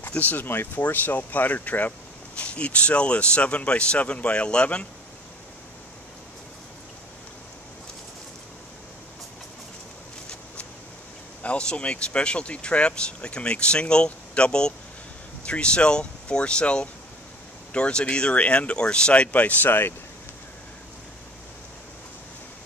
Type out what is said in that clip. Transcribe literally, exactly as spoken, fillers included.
This is my four cell Potter trap. Each cell is seven by seven by eleven. I also make specialty traps. I can make single, double, three cell, four cell, doors at either end or side by side.